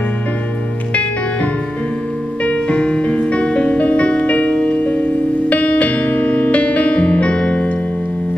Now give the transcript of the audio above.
(no speech)